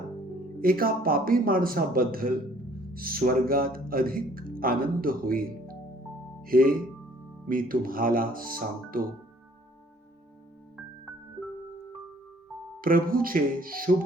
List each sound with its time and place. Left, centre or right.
0.6 s speech: right
12.8 s speech: right